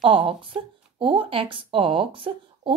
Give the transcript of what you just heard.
Ox, OX ox,